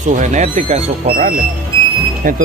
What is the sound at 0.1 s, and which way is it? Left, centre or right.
Speech, right.